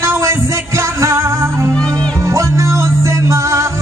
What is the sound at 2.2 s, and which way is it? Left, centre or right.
Music, right.